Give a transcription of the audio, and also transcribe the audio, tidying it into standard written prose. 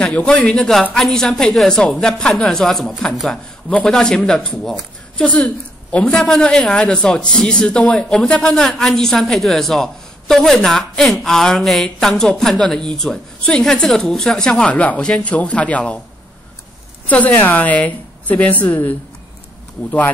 有关于那个氨基酸配对的时候，我们在判断的时候要怎么判断？我们回到前面的图哦，就是我们在判断 mRNA 的时候，其实都会我们在判断氨基酸配对的时候，都会拿 mRNA 当做判断的依准。所以你看这个图，像画很乱，我先全部擦掉喽。这是 mRNA，这边是五端。